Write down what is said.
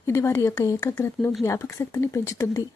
ఇది వారి యొక్క ఏకాగ్రతను, జ్ఞాపక శక్తిని పెంచుతుంది.